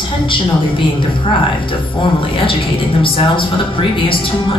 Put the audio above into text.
Intentionally being deprived of formally educating themselves for the previous 200.